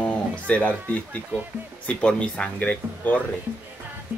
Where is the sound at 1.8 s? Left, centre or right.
Centre.